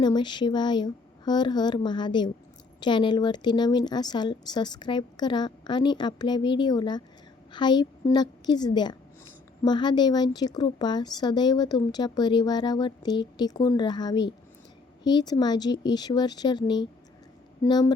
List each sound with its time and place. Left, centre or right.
0.0 s a woman's voice: centre